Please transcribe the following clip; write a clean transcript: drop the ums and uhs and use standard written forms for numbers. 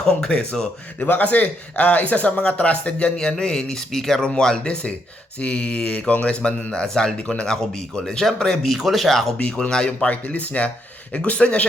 Kongreso. 'Di ba? Kasi isa sa mga trusted yan ni ano eh, ni Speaker Romualdez eh, si Congressman Zaldy Co ng Ako Bicol. And syempre, Bicol siya, Ako Bicol nga yung party list niya. Eh gusto niya siya.